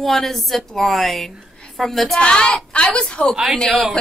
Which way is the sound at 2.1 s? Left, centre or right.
Centre.